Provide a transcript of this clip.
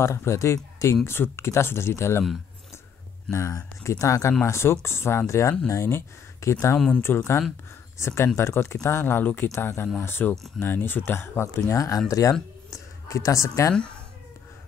Berarti kita sudah di dalam. Nah, kita akan masuk sesuai antrian. Nah, ini kita munculkan scan barcode kita, lalu kita akan masuk. Nah, ini sudah waktunya antrian. Kita scan.